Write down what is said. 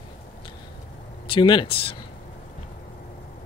2 minutes.